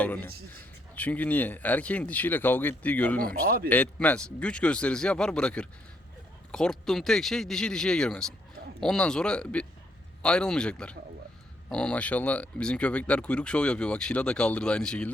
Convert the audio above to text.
Davranıyor. Çünkü niye? Erkeğin dişiyle kavga ettiği görülmemiştir. Abi. Etmez. Güç gösterisi yapar, bırakır. Korktuğum tek şey dişi dişiye girmesin. Ondan sonra bir ayrılmayacaklar. Ama maşallah bizim köpekler kuyruk şov yapıyor. Bak Şila da kaldırdı aynı şekilde.